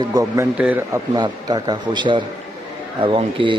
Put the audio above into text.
গভর্নমেন্টের আপনার টাকা পয়সার এবং কি।